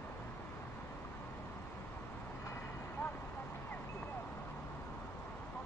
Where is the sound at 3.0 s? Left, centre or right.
Centre.